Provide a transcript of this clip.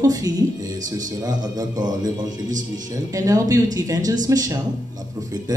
Kofi. Et ce sera avec l'évangéliste Michel, And that will be with Evangelist Michel, la prophétesse.